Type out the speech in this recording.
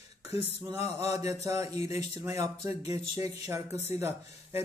Kısmına adeta iyileştirme yaptı Geçecek şarkısıyla.